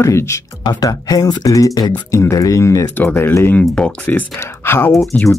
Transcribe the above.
Storage. After hens lay eggs in the laying nest or the laying boxes, how you